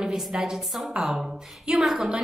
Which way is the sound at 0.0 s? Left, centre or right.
Centre.